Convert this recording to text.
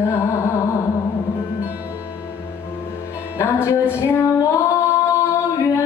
那就前往远。